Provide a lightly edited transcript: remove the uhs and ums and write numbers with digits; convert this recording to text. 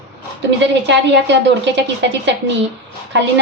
तुम्ही जर ह्याच्या आधी ह्या दोडक्याच्या किसाची चटणी खाल्ली.